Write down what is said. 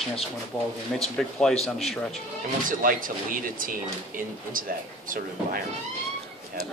Chance to win a ball game. Made some big plays down the stretch. And what's it like to lead a team into that sort of environment?